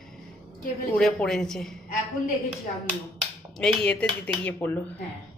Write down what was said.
উড়ে পড়েছে। এখন দেখেছি আমিও। এই এতে দিতে গিয়ে পড়লো। হ্যাঁ।